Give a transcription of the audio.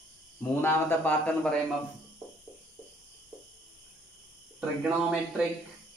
മൂന്നാമത്തെ പാർട്ട് എന്ന് പറയുമ്പം ട്രിഗണോമെട്രിക്.